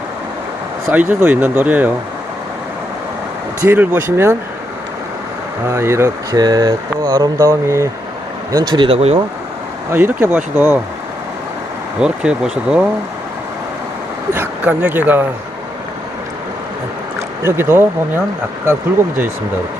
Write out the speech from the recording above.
사이즈도 있는 돌이에요. 뒤를 보시면 이렇게 또 아름다움이 연출이 되고요. 이렇게 보셔도 약간 여기도 보면 약간 굴곡이 져 있습니다. 이렇게.